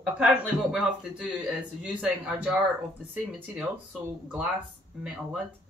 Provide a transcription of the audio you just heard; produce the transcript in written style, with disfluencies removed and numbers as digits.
Apparently what we have to do is using a jar of the same material, so glass, metal lid,